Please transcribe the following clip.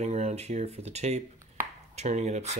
Around here for the tape, turning it upside.